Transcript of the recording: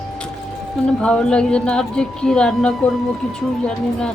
মানে ভালো লাগছে না, আর যে কী রান্না করব কিছুই জানি না।